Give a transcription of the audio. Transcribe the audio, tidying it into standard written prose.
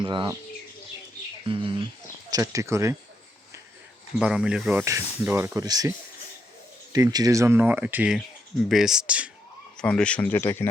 আমরা চারটি করে 12 মিলি রড ব্যবহার করেছি। টিন শিটের জন্য একটি বেস্ট ফাউন্ডেশন, যেটা কিনা।